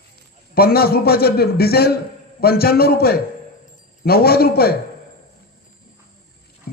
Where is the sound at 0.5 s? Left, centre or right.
Left.